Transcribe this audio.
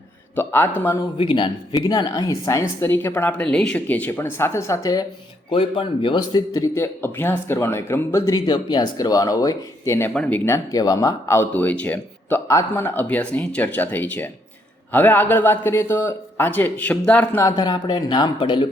તો આત્માનું વિજ્ઞાન, વિજ્ઞાન અહીં સાયન્સ તરીકે પણ આપણે લઈ શકીએ છીએ, પણ સાથે સાથે કોઈ પણ વ્યવસ્થિત રીતે અભ્યાસ કરવાનો હોય, ક્રમબદ્ધ રીતે અભ્યાસ કરવાનો હોય, તેને પણ વિજ્ઞાન કહેવામાં આવતું હોય છે. તો આત્માના અભ્યાસની ચર્ચા થઈ છે. હવે આગળ વાત કરીએ તો આજે શબ્દાર્થના આધારે આપણે નામ પડેલું.